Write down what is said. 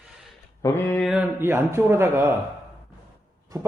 여기는 이 안쪽으로다가.